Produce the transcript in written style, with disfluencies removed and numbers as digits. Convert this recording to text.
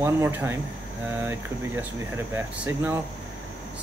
One more time. It could be just we had a bad signal.